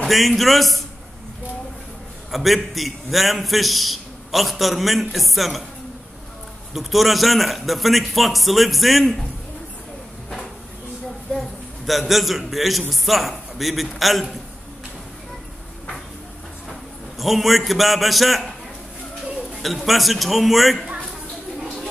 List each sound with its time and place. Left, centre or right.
0.1 s a man's voice: centre
2.3 s a man's voice: centre
6.7 s a man's voice: centre
11.3 s a man's voice: centre
17.2 s a man's voice: centre
19.5 s a man's voice: centre
20.8 s a sound: centre